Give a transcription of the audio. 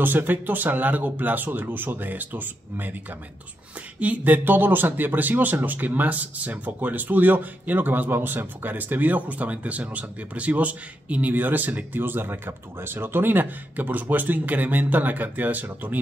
Los efectos a largo plazo del uso de estos medicamentos. Y de todos los antidepresivos en los que más se enfocó el estudio y en lo que más vamos a enfocar este video justamente es en los antidepresivos inhibidores selectivos de recaptura de serotonina, que por supuesto incrementan la cantidad de serotonina.